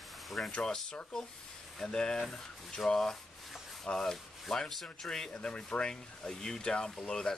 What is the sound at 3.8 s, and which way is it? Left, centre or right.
Rub, centre.